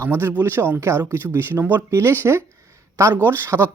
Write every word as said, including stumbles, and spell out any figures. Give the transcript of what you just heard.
আমাদের বলেছে অঙ্কে আরও কিছু বেশি নম্বর পেলে সে তার গড় সাতাত্তর।